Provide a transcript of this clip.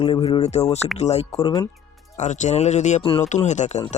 ভিডিওটিতে অবশ্যই একটু লাইক করবেন, আর চ্যানেলে যদি আপনি নতুন হয়ে থাকেন।